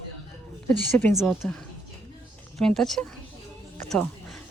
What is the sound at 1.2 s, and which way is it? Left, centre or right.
Speech, centre.